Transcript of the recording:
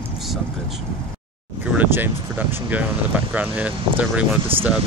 Son of a bitch. Gorilla James production going on in the background here. Don't really want to disturb.